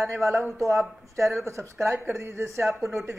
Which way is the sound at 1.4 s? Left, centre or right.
Right.